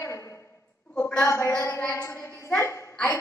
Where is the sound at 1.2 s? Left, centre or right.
Left.